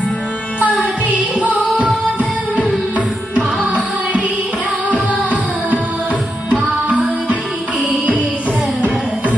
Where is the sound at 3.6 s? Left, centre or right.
Right.